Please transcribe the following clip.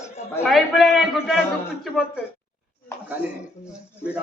పైపులే గుడ్డలు గుప్పించిపోతుంది. కానీ మీకు.